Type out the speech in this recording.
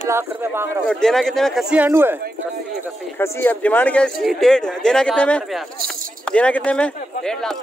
लाख रुपए मांग रहा हूँ। और देना कितने में? खसी आंडू है? खसी। अब डिमांड क्या है इसकी? 1.5। देना कितने में? देना कितने में? 1.5 लाख।